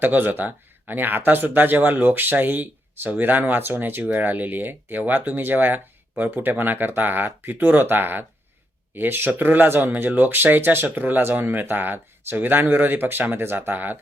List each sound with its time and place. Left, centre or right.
0.0 s speech: right